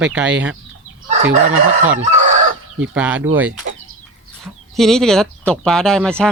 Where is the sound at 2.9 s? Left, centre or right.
Centre.